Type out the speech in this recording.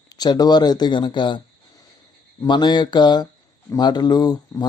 చెడ్డవారైతే గనక మన యొక్క మాటలు,